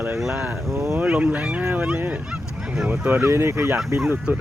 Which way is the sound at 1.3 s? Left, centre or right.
Right.